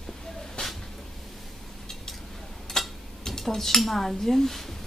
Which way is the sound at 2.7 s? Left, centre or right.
Centre.